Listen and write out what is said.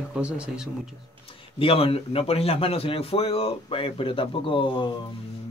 Cosas, se hizo muchas. Digamos, no pones las manos en el fuego, pero tampoco.